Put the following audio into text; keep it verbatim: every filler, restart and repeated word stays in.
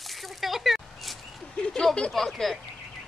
Drop the bucket.